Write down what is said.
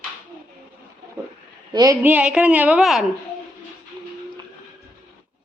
এ নিয়ে এখানে নিয়ে বাবা।